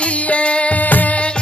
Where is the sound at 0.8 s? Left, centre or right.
Left.